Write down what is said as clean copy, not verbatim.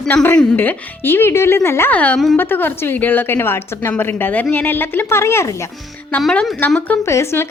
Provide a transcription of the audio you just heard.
Number ഉണ്ട്. ഈ വീഡിയോയിൽ എന്നല്ല, മുമ്പത്തെ കുറച്ച് വീഡിയോകളിലൊക്കെ എന്റെ വാട്സപ്പ് നമ്പർ ഉണ്ട്. അതായത് ഞാൻ എല്ലാത്തിലും പറയാറില്ല. നമുക്കും പേഴ്സണൽ.